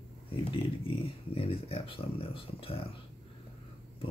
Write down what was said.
He did again. Man, this app something else sometimes.